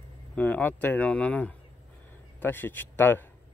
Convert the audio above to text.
Ở đây rồi nó nè, ta sẽ tờ.